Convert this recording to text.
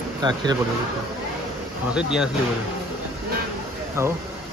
ତା ଆଖିରେ ପଡ଼ିବ। ହଁ, ସେ ଡିଆଁ ଆସିଲି ବୋଧେ। ଆଉ।